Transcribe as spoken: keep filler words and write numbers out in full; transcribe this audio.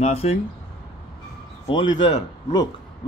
Nothing. Only there. Look.